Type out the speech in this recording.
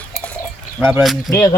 આપણે બે.